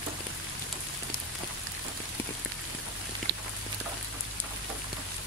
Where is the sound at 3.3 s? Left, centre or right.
Right.